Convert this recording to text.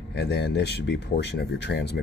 And then this should be portion of your transmitter.